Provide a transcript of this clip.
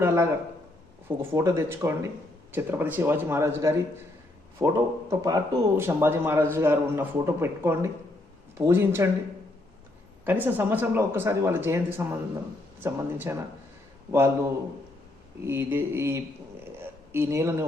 అలాగా ఒక ఫోటో తెచ్చుకోండి. ఛత్రపతి శివాజీ మహారాజ్ గారి ఫోటోతో పాటు సంభాజీ మహారాజ్ గారు ఉన్న ఫోటో పెట్టుకోండి, పూజించండి. కనీసం సంవత్సరంలో ఒక్కసారి వాళ్ళ జయంతికి సంబంధించిన వాళ్ళు ఈ నేలని.